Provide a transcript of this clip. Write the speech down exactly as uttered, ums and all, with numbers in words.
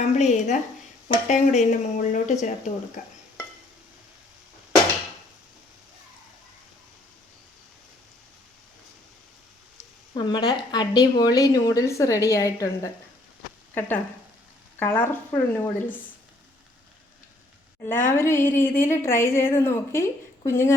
Scramble ചെയ്ത മുട്ടയും കൂടി ഇതിന്റെ മുകളിലോട്ട് ചേർത്ത് കൊടുക്കാം. നമ്മുടെ അടിപൊളി നൂഡിൽസ് റെഡി ആയിട്ടുണ്ട് കേട്ടോ. Colourful noodles. എല്ലാവരും ഈ രീതിയിൽ ട്രൈ ചെയ്ത് നോക്കി കുഞ്ഞുങ്ങൾ.